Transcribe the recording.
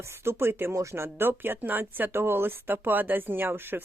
Вступити можна до 15 листопада, знявши.